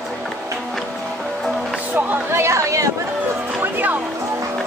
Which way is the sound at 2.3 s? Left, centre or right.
Right.